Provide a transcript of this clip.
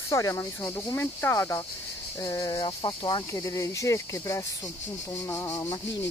Storia, ma mi sono documentata, ho fatto anche delle ricerche presso appunto una clinica.